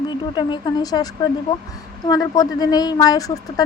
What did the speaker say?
ভিডিওটা আমি এখানেই শেষ করে দিব। তোমাদের প্রতিদিন এই মায়ের সুস্থতা।